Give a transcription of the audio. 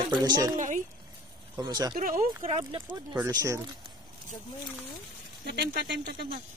Pearl shell. Como siya? Pero oh, crab na pod. Pearl shell. Gagmay niyo. Natempa-tempa ba?